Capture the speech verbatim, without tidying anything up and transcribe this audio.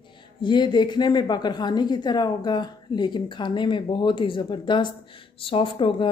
ये देखने में बाकरखानी की तरह होगा, लेकिन खाने में बहुत ही ज़बरदस्त सॉफ्ट होगा।